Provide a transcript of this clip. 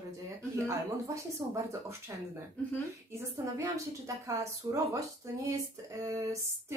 Jak i Almond właśnie są bardzo oszczędne. I zastanawiałam się, czy taka surowość to nie jest styl.